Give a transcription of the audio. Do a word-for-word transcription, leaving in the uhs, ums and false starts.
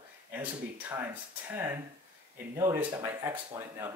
And this will be times ten, and notice that my exponent now